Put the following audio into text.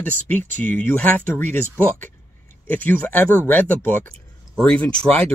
To speak to you, you have to read his book. If you've ever read the book or even tried to